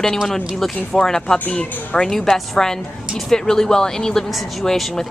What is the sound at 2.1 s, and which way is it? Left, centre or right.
Speech, centre.